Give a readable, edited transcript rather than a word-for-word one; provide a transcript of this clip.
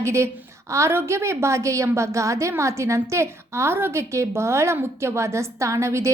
ಆರೋಗ್ಯವೇ ಭಾಗ್ಯ ಎಂಬ ಗಾದೆ ಮಾತಿನಂತೆ ಆರೋಗ್ಯಕ್ಕೆ ಬಹಳ ಮುಖ್ಯವಾದ ಸ್ಥಾನವಿದೆ.